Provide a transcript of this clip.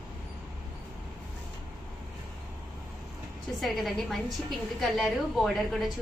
చూసారు కదండి, మంచి pink colour border కూడా.